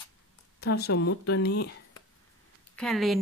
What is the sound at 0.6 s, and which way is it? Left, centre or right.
Speech, left.